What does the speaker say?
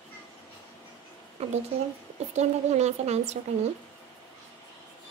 अब देखिएगा इसके अंदर भी हमें ऐसे लाइन्स शो करनी है।